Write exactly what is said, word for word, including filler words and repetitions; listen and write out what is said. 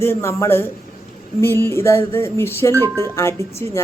ഇത് നമ്മൾ മിൽ, അതായത് മിഷനിലിട്ട് അടിച്ച് ഞാൻ.